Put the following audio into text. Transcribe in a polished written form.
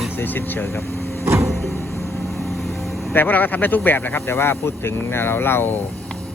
สิ้นเชิงครับ แต่พวกเราก็ทำได้ทุกแบบนะครับ แต่ว่าพูดถึงเราเล่า